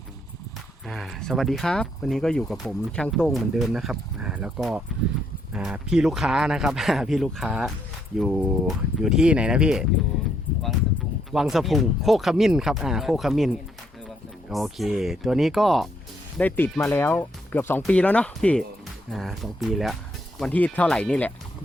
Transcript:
สวัสดีครับ วันนี้ก็อยู่กับผมช่างโต้งเหมือนเดิมนะครับแล้วก็ พี่ลูกค้านะครับ พี่ลูกค้าอยู่ที่ไหนนะพี่ อยู่วังสะพุง วังสะพุงโคกขมิ้นครับโคกขมิ้น อำเภอวังสะพุง โอเค ตัวนี้ก็ได้ติดมาแล้วเกือบ 2 ปีแล้วเนาะพี่2 ปีแล้ว วันที่เท่าไหร่นี่แหละ